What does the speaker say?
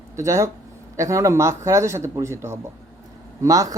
তো যাই হোক, এখন আমরা মাখরাজের সাথে পরিচিত হব।